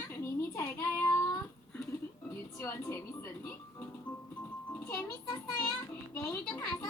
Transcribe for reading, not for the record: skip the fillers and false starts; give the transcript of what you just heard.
미니 잘 가요. 유치원 재밌었니? 재밌었어요. 내일도 가서.